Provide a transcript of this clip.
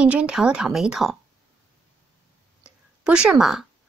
君挑了挑眉头，不是嘛？